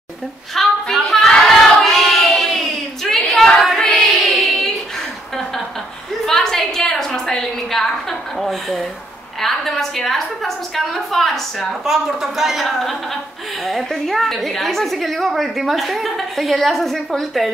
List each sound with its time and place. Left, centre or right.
0.6 s hands: centre
6.2 s a sound: centre
9.4 s a woman's voice: centre
11.8 s a woman's voice: centre